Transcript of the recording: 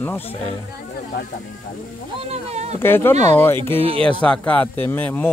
No sé. Porque esto no, y que el zacate, me.